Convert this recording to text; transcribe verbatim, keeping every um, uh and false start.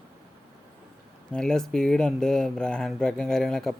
നല്ല സ്പീഡുണ്ട്, ഹാൻഡ് ബ്രേക്കും കാര്യങ്ങളൊക്കെ.